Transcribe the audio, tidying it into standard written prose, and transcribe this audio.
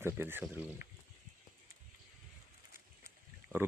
350 гривень.